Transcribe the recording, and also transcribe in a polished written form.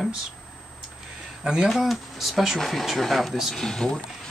And the other special feature about this keyboard